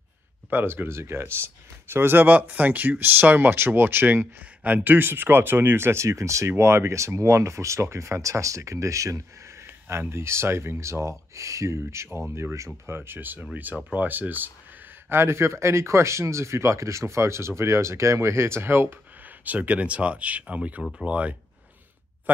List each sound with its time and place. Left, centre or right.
0.5 s speech: right
9.7 s speech: right
15.0 s speech: right; by 21.4 s centre